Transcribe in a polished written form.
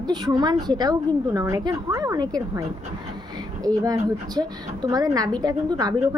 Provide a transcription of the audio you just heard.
যে সমান সেটাও কিন্তু না, অনেকের হয় অনেকের হয় না। এইবার হচ্ছে তোমাদের নাভিটা কিন্তু নাভির ওখানে।